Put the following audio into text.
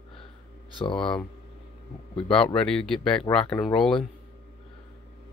So we about ready to get back rocking and rolling.